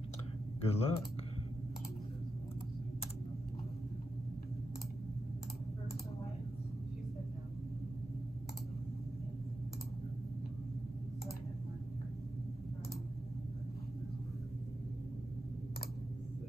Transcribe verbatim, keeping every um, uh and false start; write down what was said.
Good luck. She says all the same thing off the left. First Alliance, she said no. Yes. So I had marked her from.